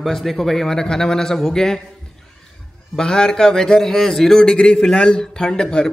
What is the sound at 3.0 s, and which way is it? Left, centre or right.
Speech, centre.